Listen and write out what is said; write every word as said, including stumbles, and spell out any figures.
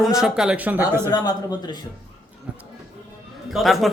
সব কালেকশন থাকতেছে। মাত্র বত্রিশশো। তারপর?